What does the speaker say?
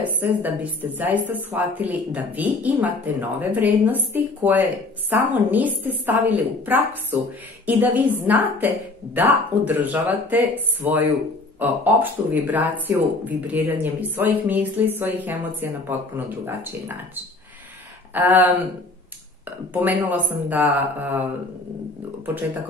Svest da biste zaista shvatili da vi imate nove vrednosti koje samo niste stavili u praksu i da vi znate da održavate svoju opštu vibraciju vibriranjem i svojih misli, svojih emocija na potpuno drugačiji način. Pomenula sam da početak